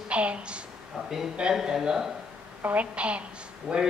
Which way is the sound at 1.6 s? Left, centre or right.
Centre.